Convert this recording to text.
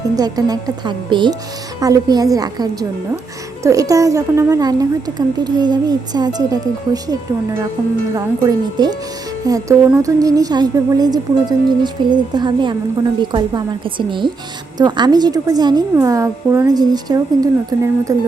কিন্তু একটা না একটা থাকবেই আলু পেঁয়াজ রাখার জন্য। তো এটা যখন আমার রান্নাঘরটা কমপ্লিট হয়ে যাবে, ইচ্ছা আছে এটাকে ঘষে একটু অন্যরকম রং করে নিতে। হ্যাঁ, তো নতুন জিনিস আসবে বলেই যে পুরাতন জিনিস ফেলে দিতে হবে এমন কোনো বিকল্প আমার কাছে নেই। তো আমি যেটুকু জানি, পুরোনো জিনিসকেও কিন্তু নতুনের মতো।